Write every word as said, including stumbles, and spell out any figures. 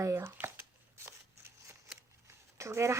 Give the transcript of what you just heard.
두 개를.